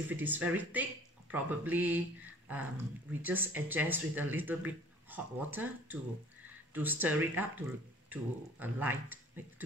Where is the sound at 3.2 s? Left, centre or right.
Centre.